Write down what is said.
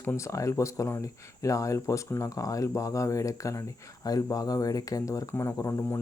Spoons oil పోసుకోవాలండి. ఇలా oil పోసుకున్నాక oil బాగా వేడెక్కాలండి. Oil బాగా వేడెక్కేంత వరకు మనం ఒక 2-3.